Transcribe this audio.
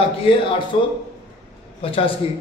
बाकी है 850 की।